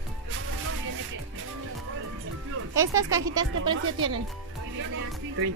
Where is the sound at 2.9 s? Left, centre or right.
Centre.